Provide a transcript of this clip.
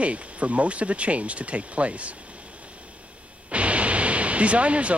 Take for most of the change to take place. Designers